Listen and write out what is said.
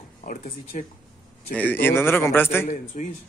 Ahorita sí checo. ¿Y en dónde lo compraste? En Switch.